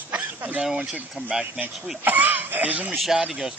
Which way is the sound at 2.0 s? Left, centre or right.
Right.